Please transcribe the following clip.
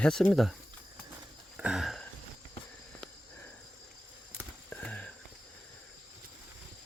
했습니다.